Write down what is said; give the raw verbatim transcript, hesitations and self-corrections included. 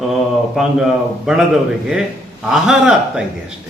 ಪಾಂಗ ಬಣದವರಿಗೆ ಆಹಾರ ಆಗ್ತಾ ಇದೆ ಅಷ್ಟೇ.